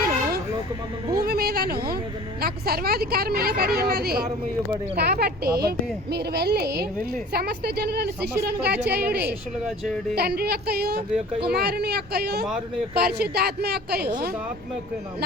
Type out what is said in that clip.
పరలోకమందును భూమి మీదను నాకు సర్వాధికారం ఇవ్వబడి ఉన్నది. అధికారము ఇవ్వబడి ఉన్నది. కాబట్టి మీరు వెళ్ళి మీరు వెళ్ళి సమస్త జనులను శిష్యులనుగా చేయుడి. శిష్యులుగా చేయుడి. తండ్రి యొక్కయు తండ్రి యొక్కయు, కుమారుని యొక్కయు కుమారుని యొక్కయు, పరిశుద్ధాత్మ యొక్కయు పరిశుద్ధాత్మ యొక్క.